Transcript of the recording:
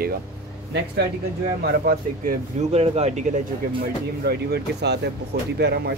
Next article जो है हमारे पास एक ब्लू कलर का आर्टिकल है जो कि multi embroidery work के साथ है, बहुत ही प्यारा।